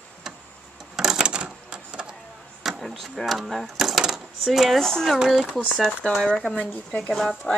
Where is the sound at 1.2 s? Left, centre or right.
Right.